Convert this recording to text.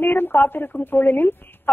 நேரம் காத்திருக்கும் சூழலில்.